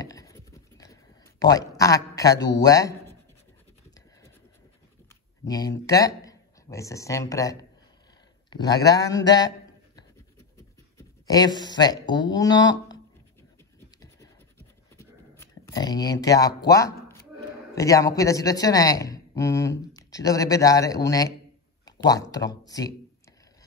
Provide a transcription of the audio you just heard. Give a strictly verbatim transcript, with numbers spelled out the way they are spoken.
Poi H due, niente, questa è sempre la grande, F uno, e niente acqua. Vediamo qui la situazione è, mm, ci dovrebbe dare un E quattro, sì.